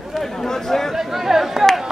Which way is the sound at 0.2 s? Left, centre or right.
Centre.